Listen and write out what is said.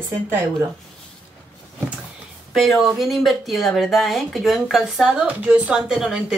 60 euros. Pero bien invertido, la verdad, ¿eh? Que yo en calzado, yo eso antes no lo entendía.